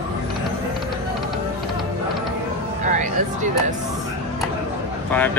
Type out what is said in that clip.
All right, let's do this. $5.